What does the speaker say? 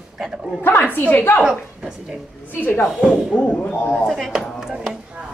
Got the ball. Come on, CJ, go. Go, CJ. CJ, go. Ooh. It's okay. It's okay.